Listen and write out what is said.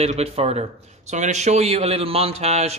Little bit further. So I'm going to show you a little montage.